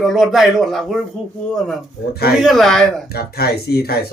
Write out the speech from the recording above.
รถได้รถละผู้อันนั้น โอ้ ผู้มีเงินหลายน่ะ ครับ ท้าย 4 ท้าย